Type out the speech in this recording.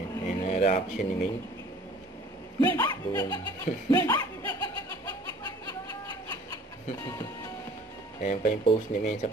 Ayan ang reaction ni Maine. Boom. Ayan pa yung post ni Maine sa